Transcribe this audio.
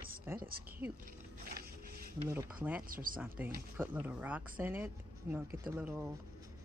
That is cute. Little plants or something. Put little rocks in it. You know, get the little.